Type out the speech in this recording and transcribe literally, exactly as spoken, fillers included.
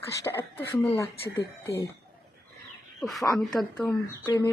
আকাশটা এত সুন্দর লাগছে দেখতে, উফ, আমি তো একদম প্রেমে।